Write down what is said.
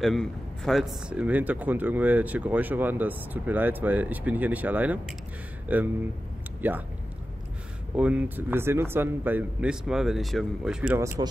Falls im Hintergrund irgendwelche Geräusche waren, das tut mir leid, weil ich bin hier nicht alleine. Ja. Und wir sehen uns dann beim nächsten Mal, wenn ich euch wieder was vorstelle.